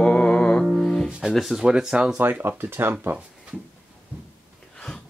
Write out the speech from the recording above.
And this is what it sounds like up to tempo.